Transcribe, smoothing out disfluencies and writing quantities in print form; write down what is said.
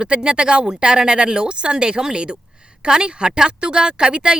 కృతజ్ఞతగా ఉంటారనడంలో సందేహం లేదు. కానీ హఠాత్తుగా కవిత.